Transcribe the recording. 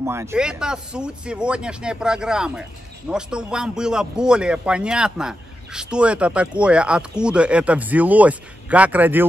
Это суть сегодняшней программы. Но чтобы вам было более понятно, что это такое, откуда это взялось, как родилось.